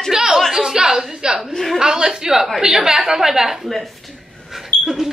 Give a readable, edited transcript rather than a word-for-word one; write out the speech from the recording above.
Go, just go, just go. I'll lift you up. Put your back on my back. Lift.